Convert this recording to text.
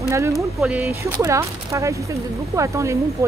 On a le moule pour les chocolats. Pareil, je sais que vous êtes beaucoup à attendre les moules pour